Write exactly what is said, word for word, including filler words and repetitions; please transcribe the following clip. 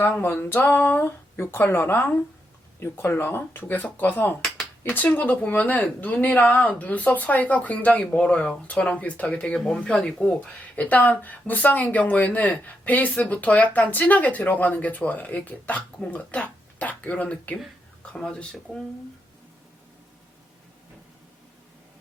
가장 먼저 이 컬러랑 이 컬러 두 개 섞어서 이 친구도 보면은 눈이랑 눈썹 사이가 굉장히 멀어요. 저랑 비슷하게 되게 먼 편이고 일단 무쌍인 경우에는 베이스부터 약간 진하게 들어가는 게 좋아요. 이렇게 딱 뭔가 딱 딱 이런 느낌 감아주시고.